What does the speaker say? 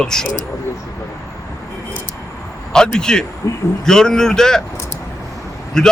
Çalışılıyor. Halbuki görünürde.